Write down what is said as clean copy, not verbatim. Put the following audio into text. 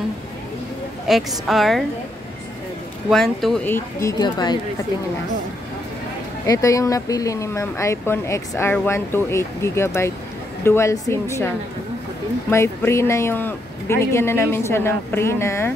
XR 128 GB. Patingin na. Ito yung napili ni Ma'am, iPhone XR 128 GB. Dual SIM siya. May free na yung, binigyan na namin siya ng free na.